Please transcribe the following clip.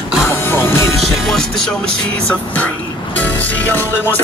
I'm a pro any She wants to show me she's a freak. She only wants.